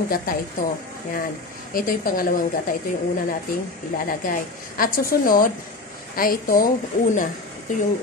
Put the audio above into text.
Gata ito. Yan. Ito yung pangalawang gata. Ito yung una nating ilalagay. At susunod ay itong una. Ito yung